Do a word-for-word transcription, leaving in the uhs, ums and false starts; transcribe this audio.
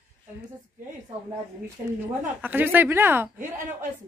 المتتبعين صوبنا هاد الميكه الأولى. عقلتي صايبناها. غير أنا وأسماء.